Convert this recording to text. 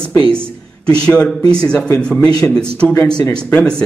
Space to share pieces of information with students in its premises.